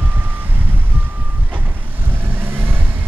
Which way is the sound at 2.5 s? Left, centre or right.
Right.